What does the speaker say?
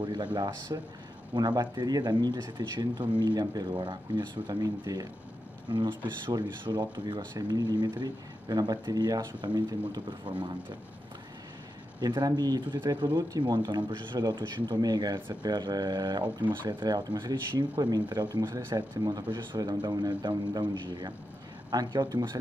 Gorilla Glass, una batteria da 1700 mAh, quindi assolutamente uno spessore di solo 8,6 mm e una batteria assolutamente molto performante. Entrambi, tutti e tre i prodotti montano un processore da 800 MHz per Optimus L3 e Optimus L5, mentre Optimus L7 monta un processore da 1 GB. Anche Optimus.